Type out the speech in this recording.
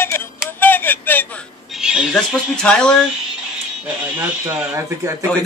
Is that supposed to be Tyler? Not. I think.